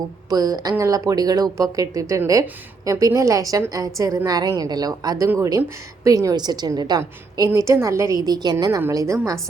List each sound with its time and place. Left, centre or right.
0.3 s a woman's voice: right
7.5 s speech: right
8.9 s speech: right